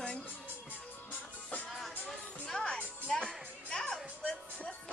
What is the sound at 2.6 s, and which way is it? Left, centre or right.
Music, left.